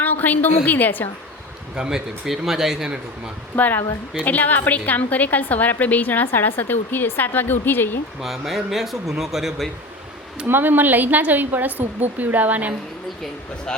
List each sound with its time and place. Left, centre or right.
0.0 s a woman's voice: left
1.7 s speech: centre
3.5 s a woman's voice: left
8.2 s speech: centre
10.4 s speech: right